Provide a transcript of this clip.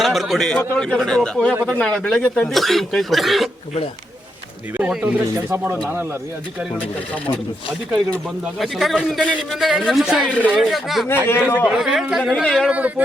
ಬರ್ಕೊಡಿ ನಿಮ್ಮ ಕಡೆಯಿಂದ. ಊಹೆ ಪತ್ರ ನಾಳೆ ಬೆಳಗ್ಗೆ ತಂದು ನಿಮ್ ಕೈ ಕೊಡ್ತೀವಿ. ಹೊಟ್ಟೋದ್ರೆ ಕೆಲಸ ಮಾಡೋದು ನಾನಲ್ಲ ರೀ, ಅಧಿಕಾರಿಗಳು ಕೆಲಸ ಮಾಡೋದು. ಅಧಿಕಾರಿಗಳು ಬಂದಾಗ ನಿಮಿಷ ಇರ್ರಿ. ಅದನ್ನೇ ಹೇಳು, ನೀನೇ ಹೇಳ್ಬಿಡು.